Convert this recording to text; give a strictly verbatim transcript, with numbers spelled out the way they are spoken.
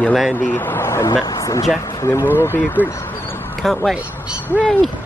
Yolandi and Max and Jack, and then we'll all be a group. Can't wait. Hooray!